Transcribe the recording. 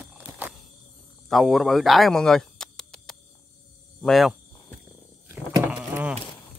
Tàu nó bự đã không mọi người, mê không?